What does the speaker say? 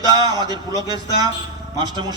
দা, আমাদের পুলকেশ দা, মাস্টারমশাই।